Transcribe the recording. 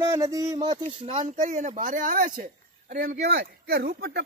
નદીમાંથી સ્નાન કરી અને બહાર આવે છે અને એમ કહેવાય કે રૂપ.